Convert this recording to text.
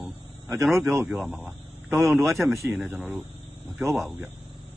ကျွန်တော်တို့ပြောကိုပြောရမှာပါ။တော်ရုံလိုအပ်ချက်မရှိရင်လည်းကျွန်တော်တို့မပြောပါဘူးဗျ။